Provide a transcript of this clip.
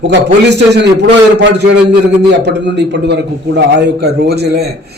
ఒక police station ఎప్పుడో ఏర్పాటు చేయడం జరిగింది. అప్పటి నుండి ఇప్పటి వరకు కూడా ఆ యొక్క రోజులే.